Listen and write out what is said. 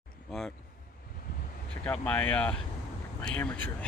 All right. Check out my my hammer drill.